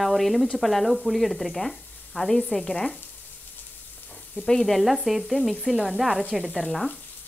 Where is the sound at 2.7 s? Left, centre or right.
Left.